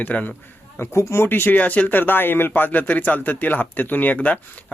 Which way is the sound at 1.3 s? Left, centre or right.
Left.